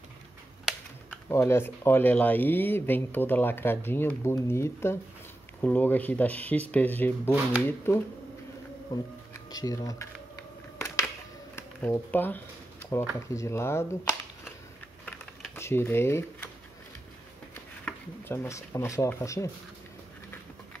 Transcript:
Olha, olha ela aí, vem toda lacradinha, bonita. O logo aqui da XPG bonito. Vamos tirar. Opa, coloca aqui de lado. Tirei. Já amassou a caixinha?